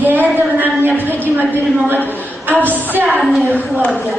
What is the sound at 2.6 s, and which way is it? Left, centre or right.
Speech, right.